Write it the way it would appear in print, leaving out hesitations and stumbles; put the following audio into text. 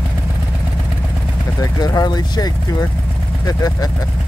Got that good Harley shake to her.